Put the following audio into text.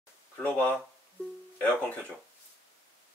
클로바, 에어컨 켜줘.